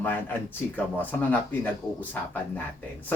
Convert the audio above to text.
Man ang chika mo sa mga pinag-uusapan natin. So,